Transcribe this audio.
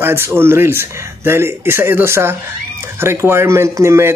Ads on Reels. Dahil isa ito sa requirement ni Meta.